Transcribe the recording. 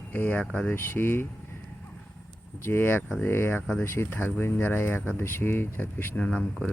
এই একাদশী, যে একাদশী থাকবেন যারা এই একাদশী যা কৃষ্ণ নাম করে।